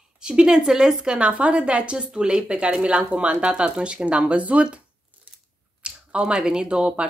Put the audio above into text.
Și bineînțeles că în afară de acest ulei pe care mi l-am comandat atunci când am văzut, au mai venit două parfumuri.